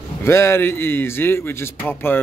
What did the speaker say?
Very easy. We just pop over.